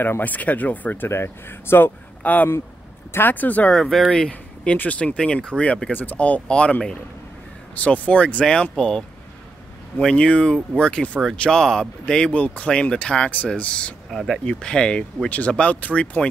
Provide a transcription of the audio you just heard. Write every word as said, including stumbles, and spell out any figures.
On my schedule for today. So, um, taxes are a very interesting thing in Korea because it's all automated. So, for example, when you working for a job, they will claim the taxes uh, that you pay, which is about three point.